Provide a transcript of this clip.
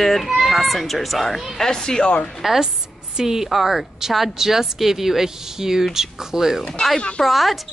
Passengers are. SCR. SCR. Chad just gave you a huge clue. I brought